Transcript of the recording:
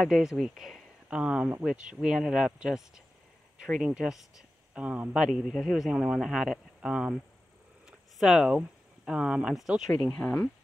Days a week, which we ended up just treating just Buddy because he was the only one that had it. So I'm still treating him.